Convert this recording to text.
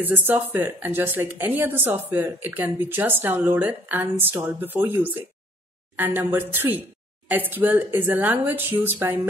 is a software, and just like any other software, it can be just downloaded and installed before using. And number 3, SQL is a language used by